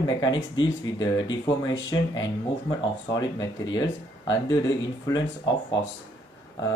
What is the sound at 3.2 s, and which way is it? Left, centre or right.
Speech, centre.